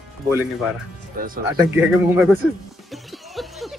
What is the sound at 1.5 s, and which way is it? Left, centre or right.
Speech, centre.